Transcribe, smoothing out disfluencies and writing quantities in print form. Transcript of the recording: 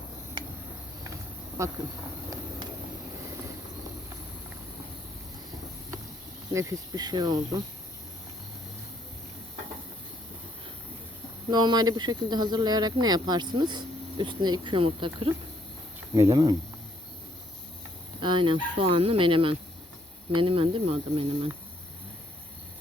Bakın. Nefis bir şey oldu. Normalde bu şekilde hazırlayarak ne yaparsınız? Üstüne iki yumurta kırıp. Menemen mi? Aynen, soğanlı menemen. Menemen değil mi adı, menemen?